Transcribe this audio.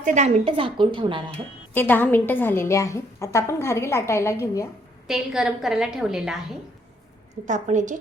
ते 10 मिनटं झाकून ठेवणार आहोत. ते 10 मिनटं झालेले आहेत. आता आपण घारगे लाटायला घेऊया. तेल गरम करायला ठेवलेलं आहे. आता आपण याचे